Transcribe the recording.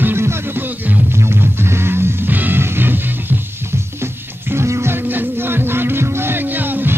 We gonna boogie. Going out the way, yo.